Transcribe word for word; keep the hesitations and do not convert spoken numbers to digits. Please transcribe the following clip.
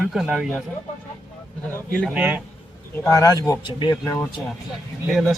ગુલકંદ આવી જશે અને એક આ રાજભોગ છે, બે ફ્લેવર છે. બે.